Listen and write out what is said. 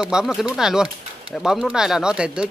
Bấm vào cái nút này luôn. Bấm nút này là nó thể.